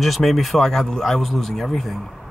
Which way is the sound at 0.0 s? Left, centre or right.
Centre.